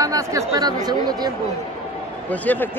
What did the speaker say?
¿Qué esperas del segundo tiempo? Pues sí, efectivamente.